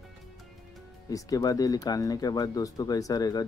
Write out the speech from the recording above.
इसके बाद ये निकालने के बाद दोस्तों कैसा रहेगा,